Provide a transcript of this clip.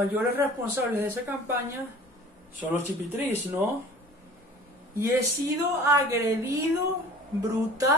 Mayores responsables de esa campaña son los chipitris, ¿no? Y he sido agredido brutalmente.